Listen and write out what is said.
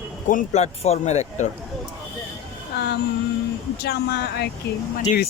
কোন প্ল্যাটফর্মের actor? Drama আর কি, মানে টিভি।